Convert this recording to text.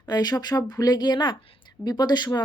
এইসব সব ভুলে গিয়ে না বিপদের সময়।